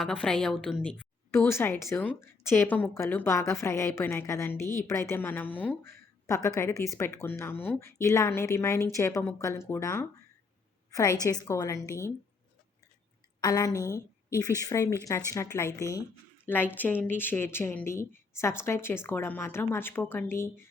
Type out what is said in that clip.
బాగా ఫ్రై అవుతుంది. Two sides చేప ముక్కలు బాగా ఫ్రై అయిపోయినాయి కదండి. ఇప్పుడైతే మనము పక్కకైతే తీసి పెట్టుకుందాము. ఇలానే రిమైనింగ్ చేప ముక్కలు కూడా ఫ్రై చేసుకోవాలండి. అలానే ఈ ఫిష్ ఫ్రై మీకు నచ్చినట్లయితే లైక్ చేయండి, షేర్ చేయండి, సబ్స్క్రైబ్ చేసుకోవడం మాత్రం మర్చిపోకండి.